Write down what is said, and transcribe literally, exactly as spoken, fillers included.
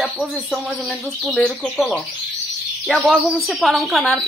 É a posição mais ou menos dos puleiros que eu coloco. E agora vamos separar um canário.